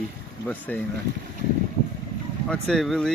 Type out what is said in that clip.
Басейна. Оцей великий.